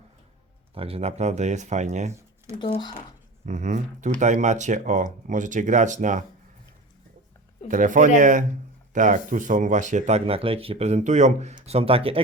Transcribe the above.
Także naprawdę jest fajnie. Doha. Tutaj macie, o, możecie grać na telefonie. Tak, tu są właśnie tak naklejki się prezentują. Są takie.